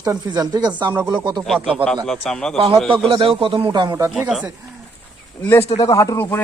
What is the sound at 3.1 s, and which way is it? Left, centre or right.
Speech, right.